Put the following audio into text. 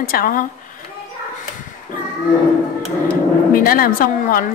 Cháo. Mình đã làm xong món.